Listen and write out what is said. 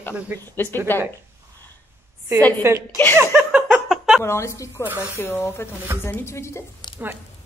Le spectacle. C'est Voilà, on explique quoi? Bah, qu'en fait, on est des amis, tu veux du thé? Ouais.